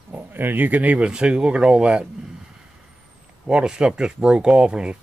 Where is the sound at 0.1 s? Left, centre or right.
Right; by 2.0 s centre.